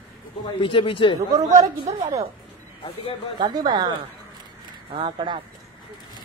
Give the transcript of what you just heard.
पीछे पीछे। रुको रुको, अरे किधर जा रहे हो? कार्तिक भाई। हाँ हाँ, कड़ाक।